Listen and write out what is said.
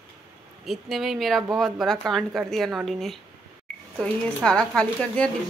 इतने में ही मेरा बहुत बड़ा कांड कर दिया नॉडी ने। तो ये सारा खाली कर दिया।